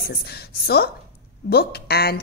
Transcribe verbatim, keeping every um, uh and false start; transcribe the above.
So book and